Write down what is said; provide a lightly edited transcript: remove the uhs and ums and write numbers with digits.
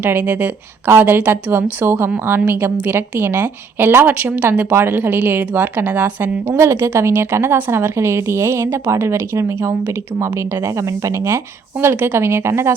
சென்றடைந்தது. காதல், தத்துவம், சோகம், ஆன்மீகம், விரக்தி என எல்லாவற்றையும் தனது பாடல்களில் எழுதுவார் கண்ணதாசன். உங்களுக்கு கவிஞர் கண்ணதாசன் அவர்கள் எழுதிய எந்த பாடல் வரிகள் மிகவும் பிடிக்கும் அப்படின்றத கமெண்ட் பண்ணுங்கள். உங்களுக்கு கவிஞர் கண்ணதாசன்.